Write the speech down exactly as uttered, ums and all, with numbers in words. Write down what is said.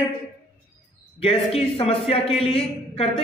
Gas की समस्या के लिए करते।